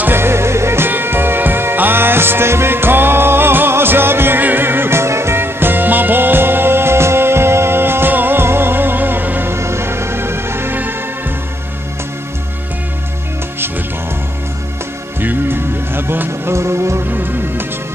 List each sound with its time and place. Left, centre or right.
0.0 s music: right
9.5 s music: right
15.1 s music: right
17.1 s music: right